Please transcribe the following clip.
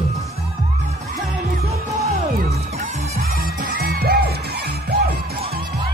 Naay musumpol.